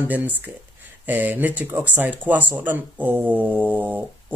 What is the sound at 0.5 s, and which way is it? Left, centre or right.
Speech, centre.